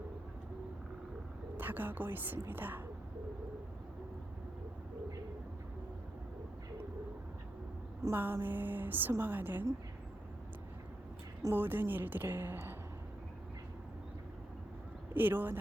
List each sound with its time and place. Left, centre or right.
1.5 s a woman's voice: right
8.1 s a woman's voice: right
11.5 s a woman's voice: right
15.1 s speech: right